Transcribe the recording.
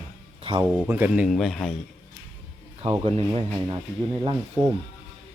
ข้าวเพิ่นก็นึ่งไว้ให้ ข้าวก็นึ่งไว้ให้น่าสิอยู่ในลังโฟม